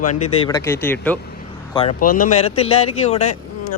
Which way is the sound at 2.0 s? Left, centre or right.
Left.